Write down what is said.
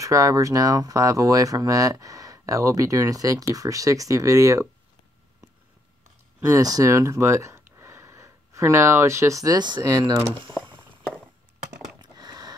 Subscribers now, 5 away from that. I will be doing a thank you for 60 video soon, but for now it's just this, and.